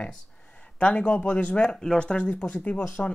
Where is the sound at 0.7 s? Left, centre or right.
Left.